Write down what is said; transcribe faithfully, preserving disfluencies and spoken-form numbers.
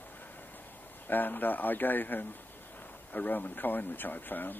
And uh, I gave him a Roman coin which I'd found.